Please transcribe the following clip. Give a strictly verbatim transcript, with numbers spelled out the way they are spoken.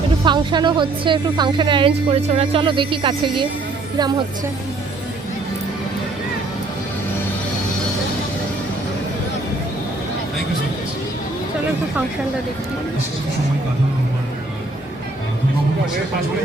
একটু ফাংশনও হচ্ছে, একটু ফাংশন অ্যারেঞ্জ করেছে ওরা। চলো দেখি কাছে গিয়ে কিরম হচ্ছে। Thank you so much. চলো একটু ফাংশনটা দেখি। বেশ কিছু সময় কাটানো আমার দুর্গাপুর।